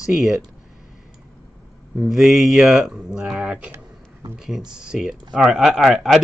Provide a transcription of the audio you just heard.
See it. I can't see it. All right, I